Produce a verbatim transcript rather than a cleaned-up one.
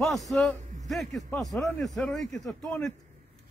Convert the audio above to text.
Pas vdekjes, pas rënies heroike të Tonit,